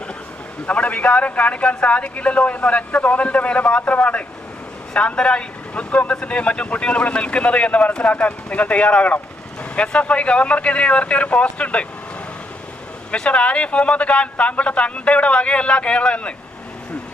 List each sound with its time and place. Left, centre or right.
0.7 s a man's voice: left
13.1 s a man's voice: centre